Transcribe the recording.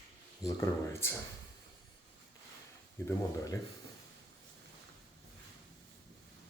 Закривається. Йдемо далі.